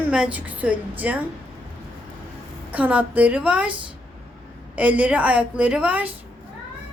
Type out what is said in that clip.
Ben çünkü söyleyeceğim. Kanatları var. Elleri, ayakları var.